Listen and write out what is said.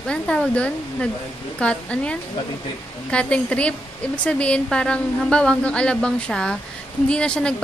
Anong tawag doon? Nag-cut, ano yan? Cutting trip. Cutting trip. Ibig sabihin, parang, halimbawa hanggang Alabang siya, hindi na siya.